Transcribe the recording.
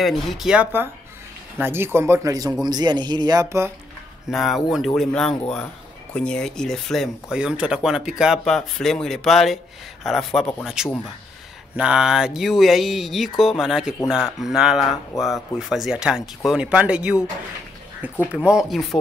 Ni hiki hapa, na jiko ambalo tunalizungumzia ni hili hapa, na huo ndio ule mlango wa kwenye ile flame. Kwa hiyo mtu atakuwa anapika hapa, flame ile pale, halafu hapa kuna chumba. Na juu ya hii jiko maana yake kuna mnara wa kuhifadhia tanki. Kwa hiyo nipande juu nikupe more info.